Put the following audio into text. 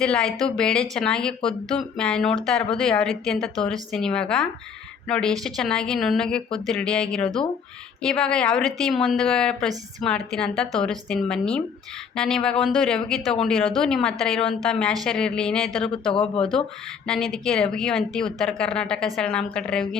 ಆಯಿತು. ಬೇಳೆ ಚೆನ್ನಾಗಿ ಕುದ್ದು ನೋಡ್ತಾ ಇರ್ಬೋದು ಯಾವ ರೀತಿ ಅಂತ ತೋರಿಸ್ತೀನಿ ಇವಾಗ. ನೋಡಿ, ಎಷ್ಟು ಚೆನ್ನಾಗಿ ನುಣ್ಣಗೆ ಕುದ್ದು ರೆಡಿಯಾಗಿರೋದು. ಇವಾಗ ಯಾವ ರೀತಿ ಮುಂದೆ ಪ್ರೊಸೆಸ್ ಮಾಡ್ತೀನಿ ಅಂತ ತೋರಿಸ್ತೀನಿ ಬನ್ನಿ. ನಾನು ಇವಾಗ ಒಂದು ರವ್ಗಿ ತೊಗೊಂಡಿರೋದು. ನಿಮ್ಮ ಹತ್ರ ಇರುವಂಥ ಮ್ಯಾಶರ್ ಇರಲಿ, ಏನೇ ಇದ್ರೂ ತೊಗೋಬೋದು. ನಾನು ಇದಕ್ಕೆ ರವ್ಗಿ ಅಂತೀವಿ ಉತ್ತರ ಕರ್ನಾಟಕ ಸೈಡ್, ನಮ್ಮ ಕಡೆ ರವ್ಗಿ.